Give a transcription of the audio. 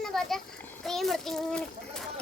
പറഞ്ഞ ക്രീം എടുത്ത് ഇങ്ങനെ.